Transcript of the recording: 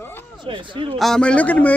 Mơi look at me.